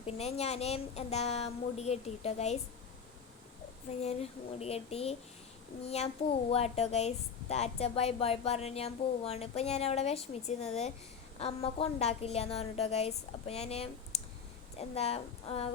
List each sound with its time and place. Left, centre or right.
0.0 s a woman's voice: left
4.0 s a woman's voice: left